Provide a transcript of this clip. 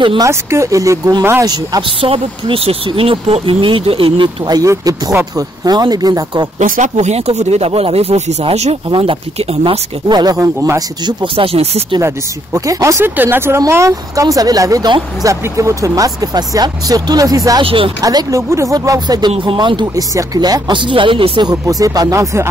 Les masques et les gommages absorbent plus sur une peau humide et nettoyée et propre. Hein, on est bien d'accord. Donc c'est pas pour rien que vous devez d'abord laver vos visages avant d'appliquer un masque ou alors un gommage. C'est toujours pour ça que j'insiste là-dessus. Ok? Ensuite, naturellement, quand vous avez lavé, donc, vous appliquez votre masque facial sur tout le visage. Avec le bout de vos doigts, vous faites des mouvements doux et circulaires. Ensuite, vous allez laisser reposer pendant 20